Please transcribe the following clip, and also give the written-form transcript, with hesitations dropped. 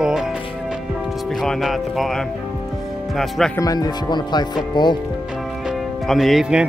Just behind that at the bottom. Now it's recommended if you want to play football on the evening.